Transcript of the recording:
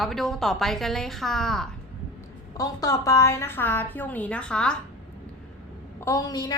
เราไปดูองค์ต่อไปกันเลยค่ะ องค์ต่อไปนะคะพี่องค์นี้นะคะ องค์นี้นะ